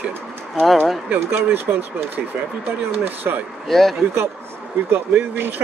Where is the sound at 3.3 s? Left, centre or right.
Right.